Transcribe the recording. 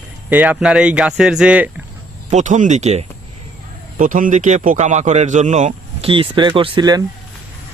এই আপনার এই গাছের যে প্রথম দিকে পোকামাকড়ের জন্য কি স্প্রে করছিলেন?